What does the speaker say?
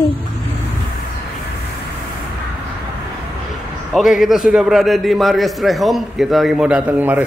Oke, kita sudah berada di Maria Strehom. Kita lagi mau datang ke Maria.